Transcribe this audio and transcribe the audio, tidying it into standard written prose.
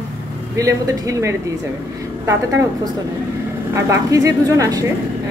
গ্রিলের মধ্যে ঢিল মেরে দিয়ে যাবে, তাতে তারা অভ্যস্ত নয়। আর বাকি যে দুজন আসে,